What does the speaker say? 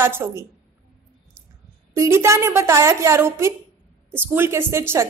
होगी। पीड़िता ने बताया कि आरोपित स्कूल के शिक्षक।